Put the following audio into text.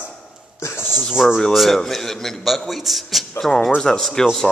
This is where we live. Maybe buckwheats? Come on, where's that skill saw?